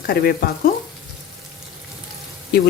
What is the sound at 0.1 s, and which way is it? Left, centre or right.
Speech, left.